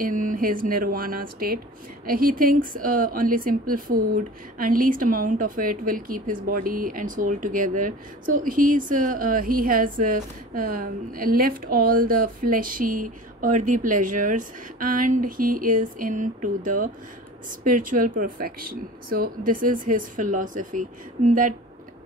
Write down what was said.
In his nirvana state. He thinks only simple food and least amount of it will keep his body and soul together. So he has left all the fleshy, earthy pleasures and he is into the spiritual perfection. So this is his philosophy that.